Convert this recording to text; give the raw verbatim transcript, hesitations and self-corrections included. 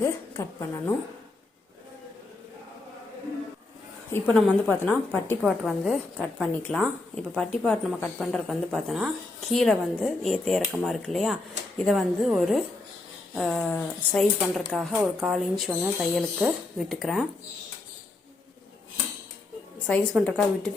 Cut பண்ணணும். இப்போ நம்ம வந்து பார்த்தோன்னா பட்டி பார்ட் வந்து கட் பண்ணிக்கலாம். இப்போ பட்டி பார்ட் நம்ம கட் பண்ணுறதுக்கு வந்து பார்த்தோன்னா கீழே வந்து ஏற்ற இறக்கமாக இருக்கு இல்லையா, இதை வந்து ஒரு சைஸ் பண்ணுறதுக்காக ஒரு கால் இன்ச் வந்து தையலுக்கு விட்டுக்கிறேன். சைஸ் பண்ணுறதுக்காக விட்டுட்டு.